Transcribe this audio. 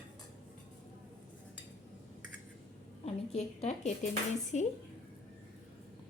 আমি কেকটা কেটে নিয়েছি।